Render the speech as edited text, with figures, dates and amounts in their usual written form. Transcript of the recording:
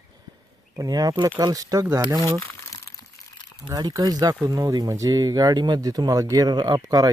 पण हे आपलं काल स्टक झाल्यामुळं गाडी काहीच दाखवत नव्हती. म्हणजे गाडीमध्ये तुम्हाला गिअर अप करायचं.